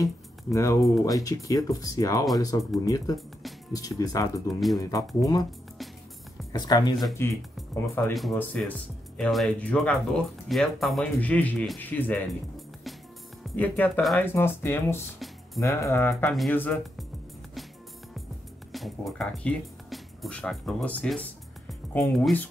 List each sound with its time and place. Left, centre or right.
0.0 s speech: centre
4.5 s speech: centre
4.7 s speech: centre
6.5 s speech: centre
8.1 s speech: centre
18.7 s speech: centre